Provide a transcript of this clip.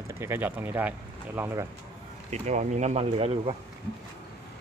จะเทก็หยอดตรงนี้ได้เดี๋ยวลองดูกัน ติดหรือว่ามีน้ำมันเหลือหรือเปล่า